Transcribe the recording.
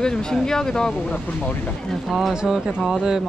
그게 좀 신기하기도 하고. 네, 다 저렇게 다들.